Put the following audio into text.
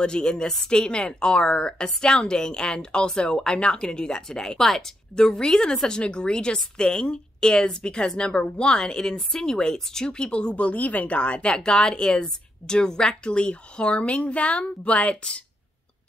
In this statement are astounding, and also I'm not going to do that today. But the reason it's such an egregious thing is because, number one, it insinuates to people who believe in God that God is directly harming them, but